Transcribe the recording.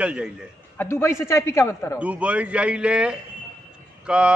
चल जाइले। आ दुबई से चाय पी के आवत रहो? दुबई जाइले का।